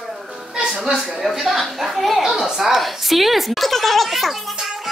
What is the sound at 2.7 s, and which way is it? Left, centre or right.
Speech, centre.